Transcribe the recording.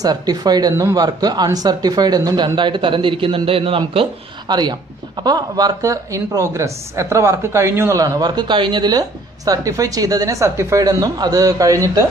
Certified എന്നും work uncertified എന്നും രണ്ടായിട്ട് തരംതിരിക്കുന്നുണ്ട് എന്ന് നമുക്ക് അറിയാം. അപ്പോൾ work in progress, എത്ര വർക്ക് കഴിഞ്ഞു എന്നുള്ളതാണ്. വർക്ക് കഴിഞ്ഞതിൽ സർട്ടിഫൈ ചെയ്തതിനെ സർട്ടിഫൈഡ് എന്നും അത് കഴിഞ്ഞിട്ട്